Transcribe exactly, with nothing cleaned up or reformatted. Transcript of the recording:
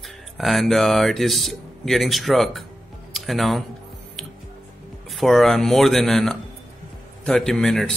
And uh, it is getting stuck, you know, for uh, more than an thirty minutes.